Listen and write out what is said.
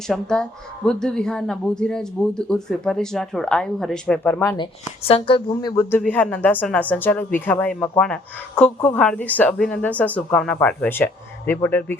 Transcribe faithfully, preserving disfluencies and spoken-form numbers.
ક્ષમતા બુદ્ધ વિહારના બોધિરાજ બુદ્ધ ઉર્ફે પરેશ રાઠોડ, આયુ હરેશભાઈ પરમારને સંકલ્પ ભૂમિ બુદ્ધ વિહાર નંદાસણના સંચાલક ભીખાભાઈ મકવાણા ખૂબ ખૂબ હાર્દિક અભિનંદન સહ શુભકામના પાઠવે છે. રિપોર્ટર.